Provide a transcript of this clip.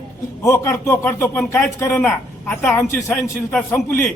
हो, करतो करतो, पण काहीच करना. आता आमची सहनशीलता संपली.